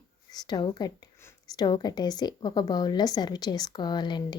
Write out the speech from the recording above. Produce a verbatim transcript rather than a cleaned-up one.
Stove cut stove కట్టేసి ఒక బౌల్లో సర్వ్ చేసుకోవాలండి.